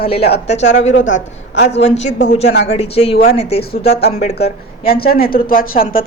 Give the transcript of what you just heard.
झालेल्या अत्याचाराविरोधात आज वंचित बहुजन आघाडीचे युवा नेते सुजात आंबेडकर यांच्या नेतृत्वात शांतता.